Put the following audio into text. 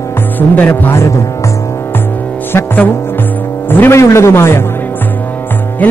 സുന്ദര ഭാരതം, ശക്തവും ഒരുമയുള്ളതുമായ.